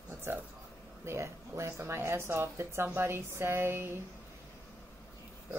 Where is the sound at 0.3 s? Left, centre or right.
Right.